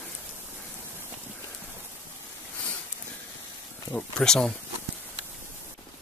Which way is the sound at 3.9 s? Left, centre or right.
Centre.